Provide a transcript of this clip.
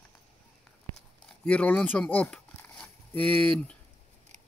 Hier rol ons hom op en